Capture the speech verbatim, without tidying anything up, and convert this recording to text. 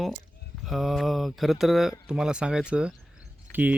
अ, खरं तर तुम्हाला सांगायचं की.